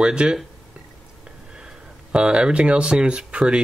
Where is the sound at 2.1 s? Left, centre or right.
Centre.